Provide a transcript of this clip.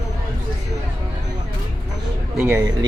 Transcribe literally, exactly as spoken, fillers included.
นี่ไง